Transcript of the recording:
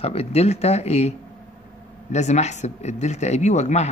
طب ال delta A، لازم احسب ال delta AB واجمعها.